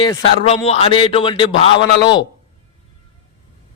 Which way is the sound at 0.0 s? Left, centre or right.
Centre.